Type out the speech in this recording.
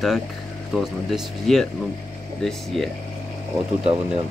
Так, хто знає, десь є, ну, десь є. Отут вони.